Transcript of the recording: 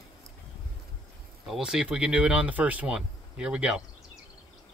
But we'll see if we can do it on the first one. Here we go.